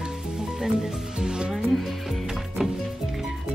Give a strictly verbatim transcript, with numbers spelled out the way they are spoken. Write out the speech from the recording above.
Open this one.